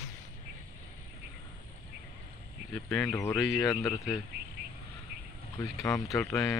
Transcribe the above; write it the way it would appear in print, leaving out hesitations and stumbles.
ये पेंट हो रही है अंदर से, कुछ काम चल रहे हैं।